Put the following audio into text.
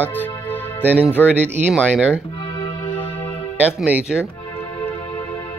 Then inverted E minor, F major,